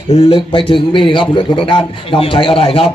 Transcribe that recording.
ลึกไปถึงนี่ครับเรื่องของทางด้านนำชัยอะไรครับ